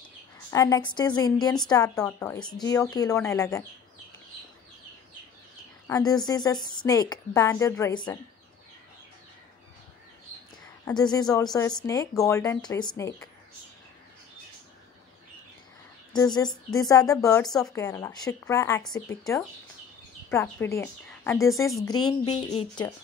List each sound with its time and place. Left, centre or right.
0.5 s a woman's voice: centre
5.9 s a woman's voice: centre
10.9 s a woman's voice: centre
16.1 s a woman's voice: centre
21.8 s a woman's voice: centre